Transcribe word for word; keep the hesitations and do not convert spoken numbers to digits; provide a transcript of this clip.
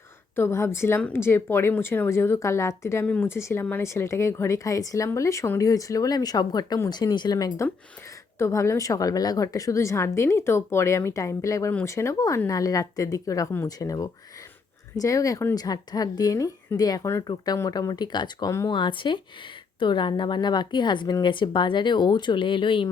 তো ভাবছিলাম যে পরে মুছে নেবো, যেহেতু কাল রাত্রিরে আমি মুছেছিলাম, মানে ছেলেটাকে ঘরে খাইয়েছিলাম বলে সংড়ি হয়েছিলো বলে আমি সব ঘরটা মুছে নিয়েছিলাম একদম। তো ভাবলাম সকালবেলা ঘরটা শুধু ঝাড় দিইনি, তো পরে আমি টাইম পেলে একবার মুছে নেবো, আর নাহলে রাত্রের দিকে ওরকম মুছে নেবো। যাই হোক, এখন ঝাড় ঠাড় দিয়ে নিই, দিয়ে এখনও টুকটাক মোটামুটি কাজকর্ম আছে। তো রান্না বান্না বাকি, হাজব্যান্ড গেছে বাজারে, ও চলে এলো এই।